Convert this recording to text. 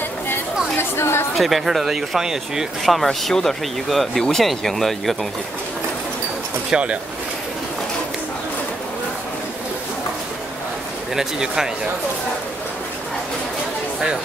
这边是它的一个商业区，上面修的是一个流线型的一个东西，很漂亮。现在进去看一下。哎呀。